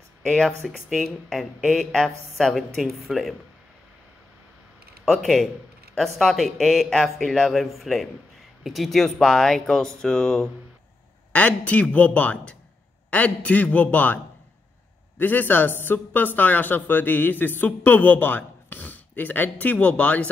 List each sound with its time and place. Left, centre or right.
0.3 s a woman's voice: centre
5.1 s a woman's voice: centre
11.3 s speech: centre